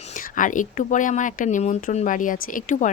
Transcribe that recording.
আর একটু পরে আমার একটা নিমন্ত্রণ বাড়ি আছে, একটু পরে।